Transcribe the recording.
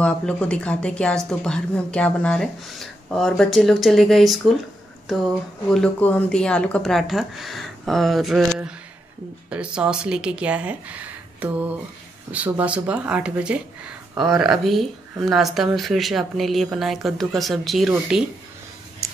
आप लोग को दिखाते हैं कि आज दोपहर में हम क्या बना रहे हैं। और बच्चे लोग चले गए स्कूल, तो वो लोग को हम दिए आलू का पराठा और सॉस लेके गया है तो सुबह सुबह 8 बजे। और अभी हम नाश्ता में फिर से अपने लिए बनाए कद्दू का सब्जी, रोटी।